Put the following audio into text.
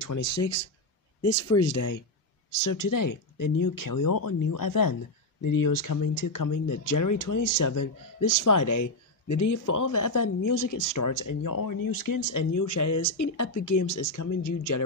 26, this Thursday. So today, the new Kill Your new event. The video is coming the January 27, this Friday. The day for the event music starts and your new skins and new shadows in Epic Games is coming due January.